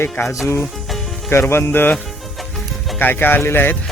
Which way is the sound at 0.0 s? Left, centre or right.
Left.